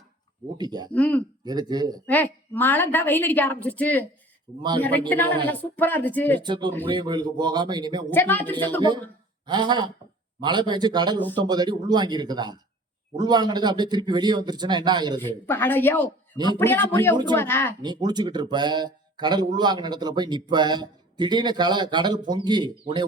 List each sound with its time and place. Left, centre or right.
0.5 s speech: centre
0.9 s a woman's voice: centre
1.5 s speech: centre
2.0 s a woman's voice: centre
6.4 s speech: right
8.1 s a woman's voice: centre
9.5 s speech: centre
15.2 s a woman's voice: centre
17.8 s speech: centre